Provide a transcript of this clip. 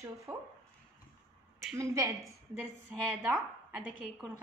شوفوا من بعد درت هذا كيكون.